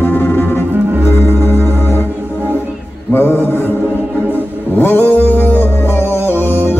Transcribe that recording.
Oh, oh, oh.